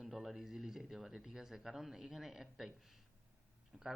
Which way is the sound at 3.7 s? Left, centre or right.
Centre.